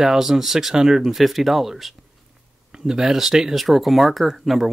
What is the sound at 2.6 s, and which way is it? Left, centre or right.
Speech, centre.